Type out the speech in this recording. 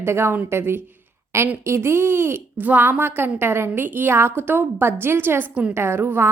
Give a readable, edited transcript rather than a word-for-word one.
పెద్దగా ఉంటుంది. అండ్ ఇది వామాకు అంటారండి. ఈ ఆకుతో బజ్జీలు చేసుకుంటారు.